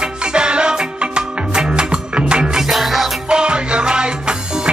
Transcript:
Stand up. Stand up for your right.